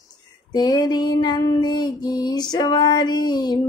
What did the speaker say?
तेरी नंदी की सवारी।